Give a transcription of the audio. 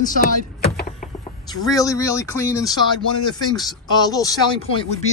Inside, it's really, really clean inside. One of the things, a little selling point would be